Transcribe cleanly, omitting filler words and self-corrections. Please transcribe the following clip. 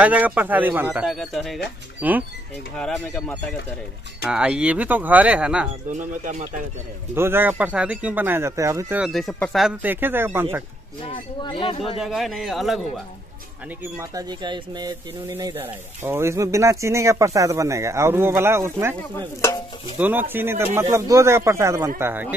जगह प्रसादी बनता है। माता का चढ़ेगा। एक घरा में का माता का चढ़ेगा। हाँ, ये भी तो घरे है ना। हाँ, दोनों में का माता का चढ़ेगा। दो जगह प्रसादी क्यों बनाया जाता है? अभी तो जैसे प्रसाद तो एक ही जगह बन सकता है। नहीं, ये दो जगह है नहीं, अलग हुआ, यानी कि माता जी का इसमें चीनी उनी नहीं धराएगा। और इसमें बिना चीनी का प्रसाद बनेगा और वो वाला उसमें दोनों चीनी, तो मतलब दो जगह प्रसाद बनता है।